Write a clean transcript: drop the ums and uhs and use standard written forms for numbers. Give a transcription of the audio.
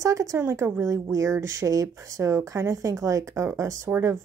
Sockets are in like a really weird shape, so kind of think like a sort of